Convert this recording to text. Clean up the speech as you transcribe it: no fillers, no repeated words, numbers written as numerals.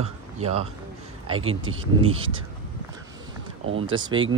ja eigentlich nicht. Und deswegen